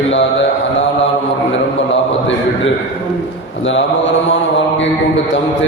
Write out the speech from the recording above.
இல்லாத ஹலாலான ஒரு நிரம்ப லாபத்தை பெற்று அந்த லாபகரமான வாழ்க்கையை கொண்டு தம்.